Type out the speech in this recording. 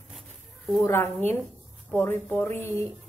Ngurangin pori-pori.